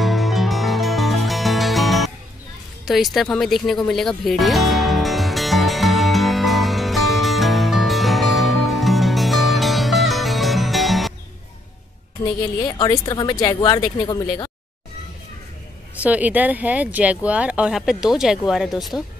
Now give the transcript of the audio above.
तो इस तरफ हमें देखने को मिलेगा भेड़िया। देखने के लिए, और इस तरफ हमें जैगुआर देखने को मिलेगा। इधर है जैगुआर और यहाँ पे दो जैगुआर है दोस्तों।